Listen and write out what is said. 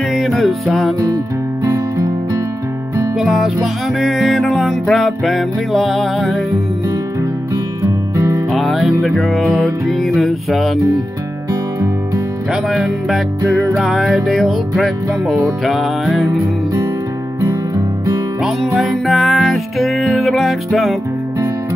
Georgina's son, the last one in a long proud family line. I'm the Georgina's son, coming back to ride the old track one more time. From Langnash to the Black Stump.